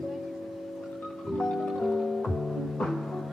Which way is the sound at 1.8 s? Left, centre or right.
Centre.